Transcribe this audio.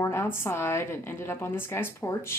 Outside and ended up on this guy's porch.